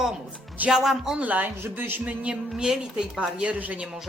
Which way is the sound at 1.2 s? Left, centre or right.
Right.